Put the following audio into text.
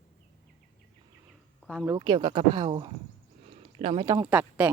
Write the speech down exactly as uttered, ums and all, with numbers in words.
ความรู้เกี่ยวกับกะเพรา เราไม่ต้องตัดแต่ง